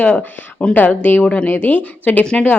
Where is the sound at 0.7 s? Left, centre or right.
Left.